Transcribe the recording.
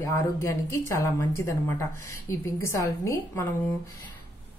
ఆరోగ్యానికి చాలా మంచిదనమాట. ఈ పింక్ సాల్ట్ని మనము